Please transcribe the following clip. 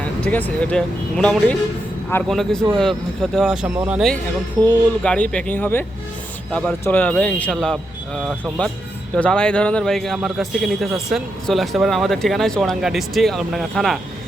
ঠিক আছে, এটা মোটামুটি আর কোনো কিছু ক্ষতি হওয়ার সম্ভাবনা নেই। এখন ফুল গাড়ি প্যাকিং হবে, তারপর চলে যাবে ইনশাল্লাহ সোমবার। তো যারা এই ধরনের বাইক আমার কাছ থেকে নিতে চাচ্ছেন চলে আসতে পারেন আমাদের ঠিকানায়, চুয়াডাঙ্গা ডিস্ট্রিক্ট, আলমডাঙ্গা থানা।